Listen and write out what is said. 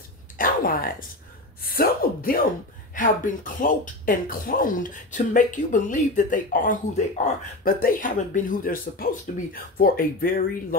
Allies. Some of them have been cloaked and cloned to make you believe that they are who they are, but they haven't been who they're supposed to be for a very long